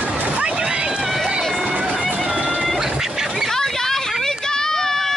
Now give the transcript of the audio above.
Here we go, y'all. Here we go.